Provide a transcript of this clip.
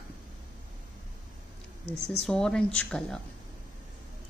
This is orange color.